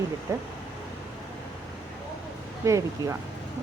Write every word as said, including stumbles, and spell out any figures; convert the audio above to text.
വേവിക്കുക.